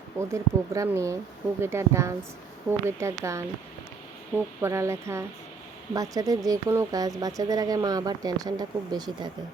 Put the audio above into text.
ওদের প্রোগ্রাম নিয়ে, হোক এটা ডান্স, হোক এটা গান, হোক পড়ালেখা, বাচ্চাদের যে কোনো কাজ, বাচ্চাদের আগে মা বাবার টেনশানটা খুব বেশি থাকে।